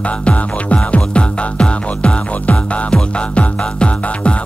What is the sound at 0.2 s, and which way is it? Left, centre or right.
Music, left.